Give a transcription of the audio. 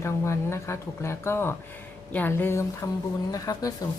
รางวัลนะคะ ถูกแล้วก็อย่าลืมทำบุญนะคะ เพื่อเสริม